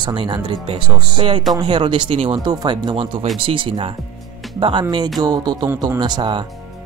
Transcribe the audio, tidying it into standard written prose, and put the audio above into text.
900 pesos. Kaya itong Hero Destini 125 na 125cc na, baka medyo tutungtong na sa